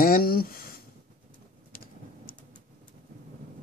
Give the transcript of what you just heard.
And.